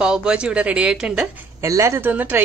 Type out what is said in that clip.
പാവ് ഭാജി ഇവിടെ റെഡി ആയിട്ടുണ്ട്. എല്ലാവരും ഇതൊന്ന് ട്രൈ